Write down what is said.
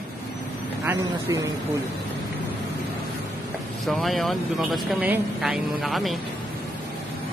Anim na swimming pool. So ngayon, lumabas kami, kain muna kami.